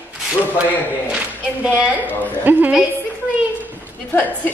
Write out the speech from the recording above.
We're playing a game. And then, basically, we put two.